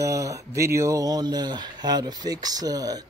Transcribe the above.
Video on how to fix